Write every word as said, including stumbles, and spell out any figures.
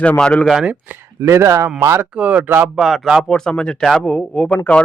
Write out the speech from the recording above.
Module కానీ లేదా mark drop drop out సంబంధించిన ట్యాబ్ ఓపెన్ కావడం.